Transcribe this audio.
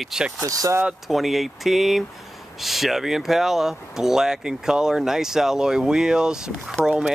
Check this out, 2018 Chevy Impala, black in color, nice alloy wheels, some chrome.